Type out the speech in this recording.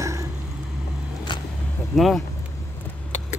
Одна.